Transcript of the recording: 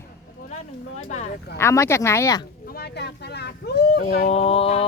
โลละ100 บาท เอามาจากไหนอ่ะ เอามาจากตลาด โอ้